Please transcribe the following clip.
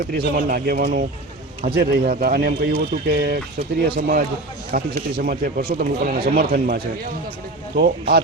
ક્ષત્રિય સમાજના આગેવાનો હાજર રહ્યા હતા અને એમ કહ્યું હતું કે ક્ષત્રિય સમાજ, કાઠી ક્ષત્રિય સમાજ છે પરસોત્તમ રૂપાલાના સમર્થનમાં છે. તો આ